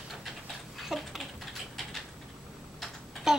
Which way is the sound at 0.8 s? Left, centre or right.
Centre.